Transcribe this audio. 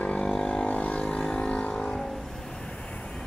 (no speech)